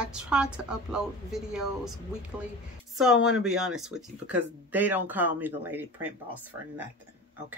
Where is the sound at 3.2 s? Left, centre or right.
Centre.